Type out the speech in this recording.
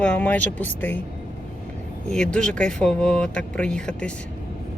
Майже пустий. І дуже кайфово так проїхатись.